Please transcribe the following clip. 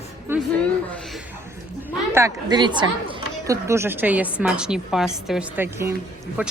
Угу. Так, дивіться, тут дуже ще є смачні пасти ось такі.